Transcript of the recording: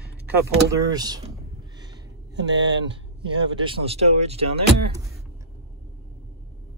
Cup holders, and then you have additional stowage down there.